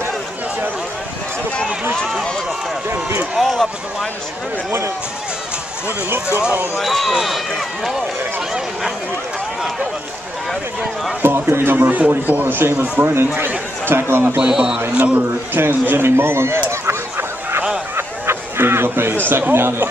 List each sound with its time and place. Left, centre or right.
3.3 s speech: centre
6.8 s speech: centre
11.2 s speech: right
11.9 s a man's voice: right
14.5 s a man's voice: centre
15.0 s a man's voice: right
15.8 s speech: right
17.9 s fowl: right
19.2 s speech: right